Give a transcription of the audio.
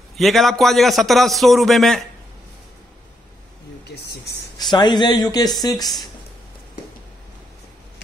ये कल आपको आ जाएगा 1700 रुपये में। UK 6। Size है UK 6।